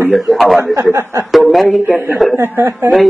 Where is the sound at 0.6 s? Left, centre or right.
Right.